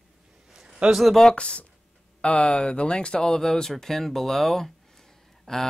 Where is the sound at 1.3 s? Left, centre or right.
Left.